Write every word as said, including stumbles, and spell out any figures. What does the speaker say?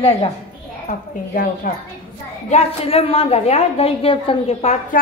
ले जा अपनी जा उठा जा सिलम माँ धरिया दही देवतन के पास।